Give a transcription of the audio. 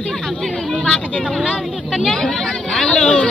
Halo.